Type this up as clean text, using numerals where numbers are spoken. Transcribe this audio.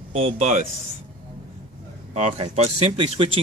Or both. Okay, by simply switching